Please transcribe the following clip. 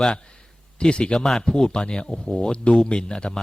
ว่าที่สิกมาศพูดมาเนี่ยโอ้โหดูหมิ่นอาตมา